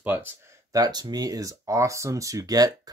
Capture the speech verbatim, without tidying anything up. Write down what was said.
But that to me is awesome to get.